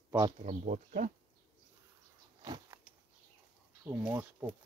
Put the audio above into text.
Patra botcă. Frumos.